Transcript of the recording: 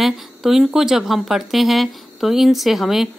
तो इनको जब हम पढ़ते हैं तो इनसे हमें।